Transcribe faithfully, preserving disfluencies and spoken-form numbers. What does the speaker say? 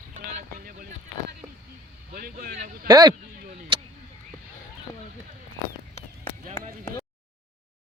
এই।